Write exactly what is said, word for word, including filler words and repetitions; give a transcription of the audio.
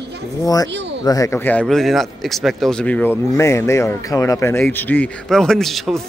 What the heck? Okay, I really did not expect those to be real. Man, they are coming up in H D. But I wanted to show